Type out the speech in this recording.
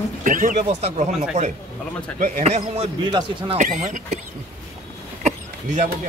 কঠোৰ ব্যৱস্থা গ্ৰহণ নকৰে, তো এনে সময়ত বীৰ লাচিত সেনা অসমে নিজাববীয়া।